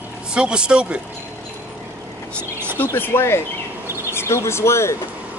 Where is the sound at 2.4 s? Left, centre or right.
Right.